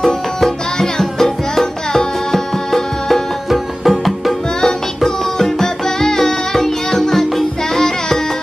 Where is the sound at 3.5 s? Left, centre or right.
Centre.